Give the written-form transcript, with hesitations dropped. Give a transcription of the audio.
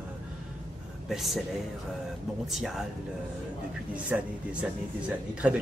Un best-seller mondial depuis des années, des années, des années. Très belle.